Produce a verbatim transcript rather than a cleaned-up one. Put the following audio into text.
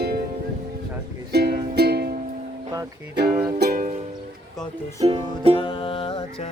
শাখে শাখে পাখি ডাকে কত সুধা।